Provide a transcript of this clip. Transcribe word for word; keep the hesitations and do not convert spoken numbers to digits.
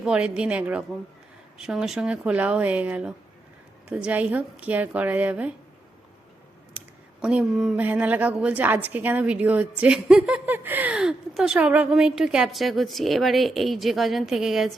পরের দিন একরকম, সঙ্গে সঙ্গে খোলাও হয়ে গেল। তো যাই হোক, কী আর করা যাবে। উনি হেনালা কাকু বলছে আজকে কেন ভিডিও হচ্ছে, তো সব রকমই একটু ক্যাপচার করছি। এবারে এই যে কজন থেকে গেছে।